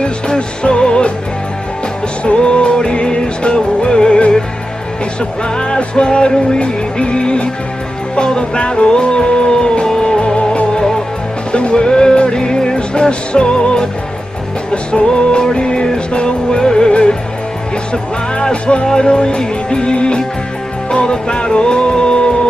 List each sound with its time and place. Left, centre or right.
0.0 s music: left
2.2 s music: left
5.6 s music: left
18.4 s music: left